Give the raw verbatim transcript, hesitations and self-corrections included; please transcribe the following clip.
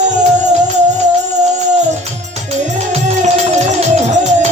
এ।